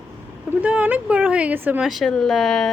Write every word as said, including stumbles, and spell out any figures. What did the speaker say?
তুমি তো অনেক বড় হয়ে গেছো মাশাআল্লাহ।